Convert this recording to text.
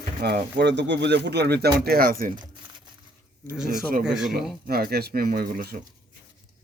হ্যাঁ, পরে তো কইবো যে ফুটলার ভিতরে আমার টেহা আছেন সব এগুলো। হ্যাঁ, ক্যাশ মেমো এগুলো সব।